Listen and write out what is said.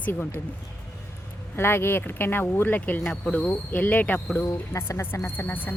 ఈజీగా ఉంటుంది. అలాగే ఎక్కడికైనా ఊర్లోకి వెళ్ళినప్పుడు, వెళ్ళేటప్పుడు నస నస నస నస.